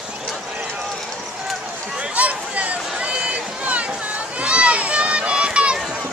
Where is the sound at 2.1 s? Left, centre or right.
Right.